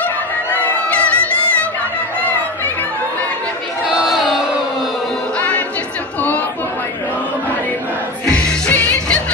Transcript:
Galileo, Galileo, Figaro, Magnifico. I'm just a poor boy, nobody loves me. She's just